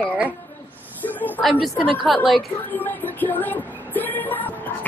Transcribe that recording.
Hair. I'm just gonna cut like.